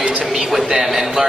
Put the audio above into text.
To meet with them and learn.